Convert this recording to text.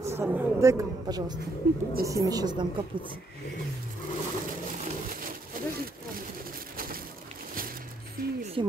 Дай-ка, пожалуйста. Я Симе сейчас дам копытце. Подожди. Сима.